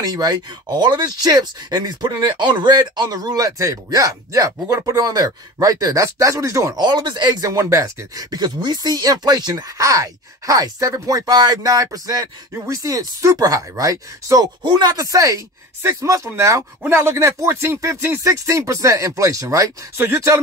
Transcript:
Right? All of his chips, and he's putting it on red on the roulette table. Yeah, we're going to put it on there, right there. That's what he's doing. All of his eggs in one basket, because we see inflation high, 7.5, 9%. We see it super high, right? So who not to say 6 months from now, we're not looking at 14, 15, 16% inflation, right? So you're telling